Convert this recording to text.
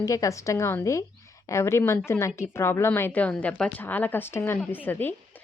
కష్టంగా ఉంది. Every month నాకు ఈ ప్రాబ్లం అయితే ఉంది అబ్బా, చాలా కష్టంగా అనిపిస్తుంది.